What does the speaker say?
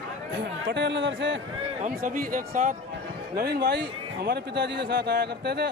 पटेल नगर से हम सभी एक साथ नवीन भाई हमारे पिताजी के साथ आया करते थे।